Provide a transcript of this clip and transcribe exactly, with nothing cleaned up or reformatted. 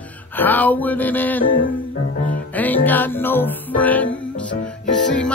How will it end? Ain't got no friends. You see my